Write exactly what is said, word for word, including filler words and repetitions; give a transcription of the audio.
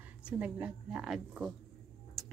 So naglaag ko.